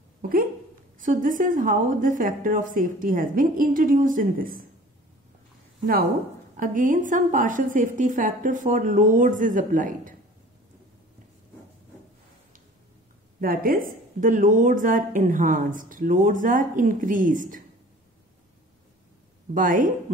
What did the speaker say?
Okay, so this is how the factor of safety has been introduced in this. Now again some partial safety factor for loads is applied. That is, the loads are enhanced, loads are increased by